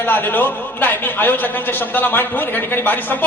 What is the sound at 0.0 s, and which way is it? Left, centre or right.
A man's voice, left.